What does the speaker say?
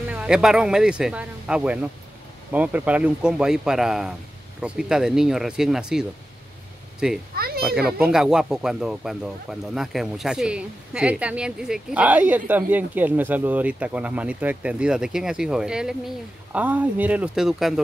Es varón, me dice. Varón. Ah, bueno. Vamos a prepararle un combo ahí para ropita de niño recién nacido. Sí, para que lo ponga guapo cuando nazca el muchacho. Sí, él también dice que... Ay, él también quiere. Me saludó ahorita con las manitos extendidas. ¿De quién es hijo él? Él es mío. Ay, mírelo usted educando.